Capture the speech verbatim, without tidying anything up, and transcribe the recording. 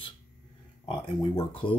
Uh, and we work closely.